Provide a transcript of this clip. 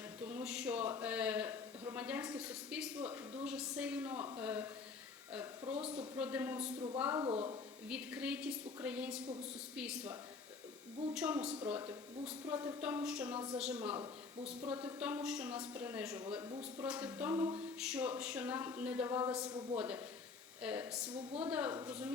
Тому що громадянське суспільство дуже сильно просто продемонструвало відкритість українського суспільства. Був чому спротив? Був спротив тому, що нас зажимали, був спротив тому, що нас принижували, був спротив тому, що нам не давали свободи. Свобода в розумінні.